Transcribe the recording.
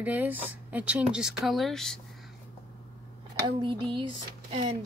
It is. It changes colors, LEDs, and